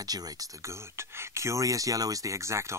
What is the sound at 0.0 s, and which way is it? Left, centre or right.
Speech, right.